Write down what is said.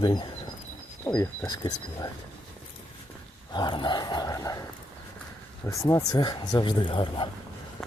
День. Ой, як пташки співають. Гарно, гарно. Весна — це завжди гарно.